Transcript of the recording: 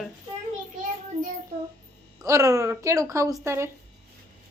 અર, કેળું ખાવું છે તારે?